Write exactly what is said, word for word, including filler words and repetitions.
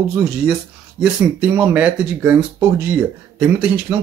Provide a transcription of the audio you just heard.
Os dias e assim, tem uma meta de ganhos por dia. Tem muita gente que não